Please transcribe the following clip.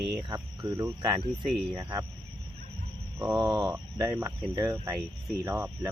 นี้ครับคือฤดูกาลที่ 4 นะครับ ก็ได้หมักเทนเดอร์ไป 4 รอบแล้ว